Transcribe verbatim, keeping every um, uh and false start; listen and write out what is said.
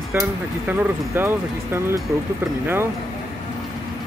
Están, aquí están los resultados, aquí están el producto terminado.